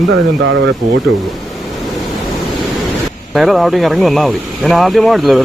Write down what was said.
എന്തായാലും ഞാൻ താഴെ വരെ പോയിട്ടേ ഉള്ളൂ. നേരെ താഴോട്ട് ഇറങ്ങി വന്നാൽ മതി. ഞാൻ ആദ്യമായിട്ടില്ല.